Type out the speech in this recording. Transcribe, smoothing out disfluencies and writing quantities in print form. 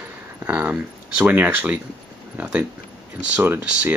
So when you actually, I think you can sort of just see